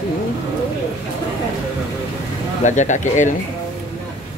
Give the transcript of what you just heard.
Belajar kat KL ni.